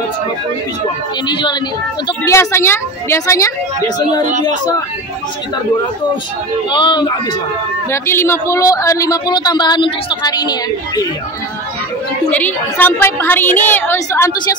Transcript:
150 lebih jual. Yang dijual ini. Untuk biasanya? Biasanya hari biasa sekitar 200. Oh. Nggak habis lah. Berarti 50 tambahan untuk stok hari ini ya? Iya. Jadi sampai hari ini antusias.